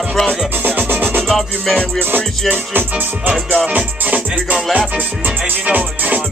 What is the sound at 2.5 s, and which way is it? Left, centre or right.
Music, right.